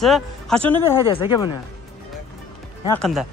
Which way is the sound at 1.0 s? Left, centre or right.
Centre.